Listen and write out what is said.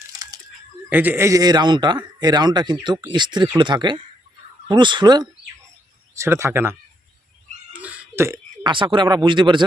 এই যে এই রাউন্ডটা কিন্তু স্ত্রী ফুলে থাকে, পুরুষ ফুলে সেটা থাকে না। তো আশা করি আমরা বুঝতে পেরেছেন।